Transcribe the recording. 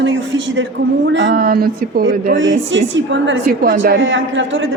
Sono gli uffici del comune. Ah, non si può vedere. E Poi sì, si può andare. Si può andare. Poi c'è anche la torre.